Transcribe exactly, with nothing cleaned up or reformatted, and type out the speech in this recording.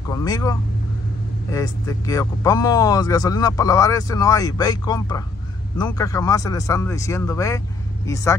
Conmigo, este, que ocupamos gasolina para lavar esto, no hay, ve y compra. Nunca jamás se les anda diciendo ve y saca.